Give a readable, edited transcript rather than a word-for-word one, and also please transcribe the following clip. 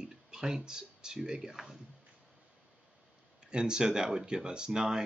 Pints to a gallon. And so that would give us 9.